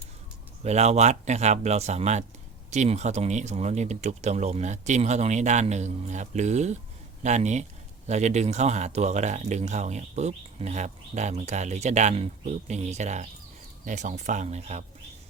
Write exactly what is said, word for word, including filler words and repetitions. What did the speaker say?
เวลาวัดนะครับเราสามารถจิ้มเข้าตรงนี้ สมมตินี่เป็นจุกเติมลมนะ จิ้มเข้าตรงนี้ด้านหนึ่งนะครับ หรือด้านนี้เราจะดึงเข้าหาตัวก็ได้ ดึงเข้าอย่างเงี้ยปุ๊บนะครับ ได้เหมือนกัน หรือจะดันปุ๊บอย่างนี้ก็ได้ ได้สองฝั่งนะครับ